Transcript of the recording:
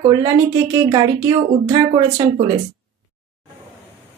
কল্যাণী থেকে গাড়িটিও উদ্ধার করেছেন পুলিশ।